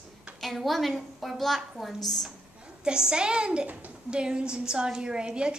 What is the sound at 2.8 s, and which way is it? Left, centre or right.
A woman's voice, centre.